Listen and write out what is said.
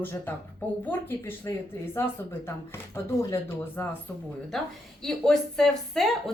Вже так по уборці пішли і засоби там по догляду за собою. Да? І ось це все.